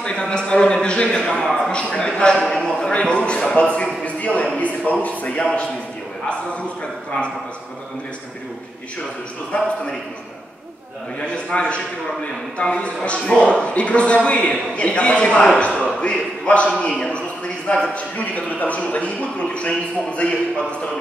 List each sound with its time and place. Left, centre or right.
0.0 s a man's voice: centre
1.2 s speech: centre
1.7 s a man's voice: left
9.5 s a man's voice: left
11.1 s a man's voice: left
17.9 s a man's voice: left